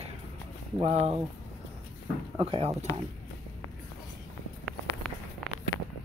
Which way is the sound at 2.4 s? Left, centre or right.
Right.